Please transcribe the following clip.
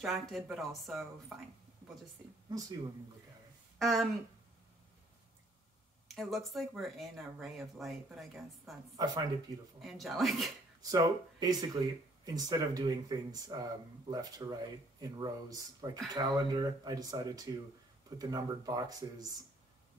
Distracted, but also fine. We'll just see. We'll see when we look at it. It looks like we're in a ray of light, but I guess that's... I find it beautiful. Angelic. So basically, instead of doing things left to right in rows like a calendar, I decided to put the numbered boxes.